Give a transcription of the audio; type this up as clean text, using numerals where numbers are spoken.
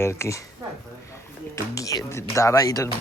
আর কি। একটু গিয়ে দাঁড়াই এটার।